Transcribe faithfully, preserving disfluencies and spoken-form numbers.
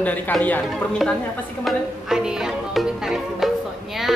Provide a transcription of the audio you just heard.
Dari kalian. Permintaannya apa sih kemarin? Ada yang mau minta review baksonya.